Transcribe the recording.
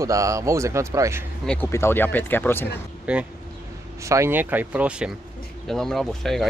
Da vozek not spraviš, ne kupiti Audija petke, prosim. Vsaj nekaj, prosim, da nam rabo vsega.